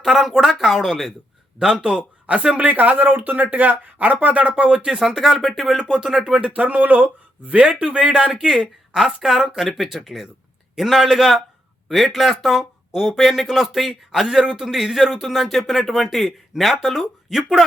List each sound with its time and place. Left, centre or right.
0.1 s speech: centre
1.8 s speech: right
2.6 s speech: right
4.6 s speech: right
4.9 s speech: centre
5.9 s speech: centre
6.4 s speech: right
7.6 s speech: right
9.0 s speech: centre
16.9 s speech: centre